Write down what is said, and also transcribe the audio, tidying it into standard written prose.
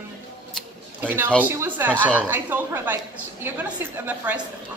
You know, she was. I told her, like, you're gonna sit in the first.